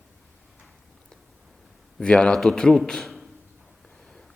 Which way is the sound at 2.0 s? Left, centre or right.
Left.